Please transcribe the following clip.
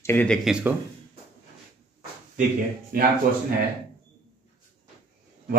चलिए देखते हैं इसको। देखिए यहाँ क्वेश्चन है।